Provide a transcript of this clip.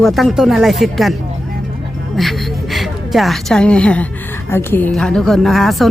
ตั้งต้นอะไรเสร็จกัน จ้ะใช่ไหมโอเคค่ะทุกคนนะคะโซน